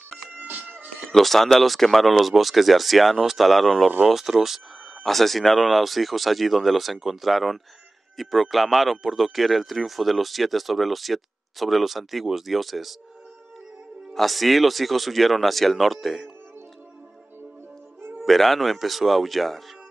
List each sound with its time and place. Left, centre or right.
0.3 s music: right
1.2 s speech: centre
5.0 s speech: centre
14.1 s speech: centre
18.1 s speech: centre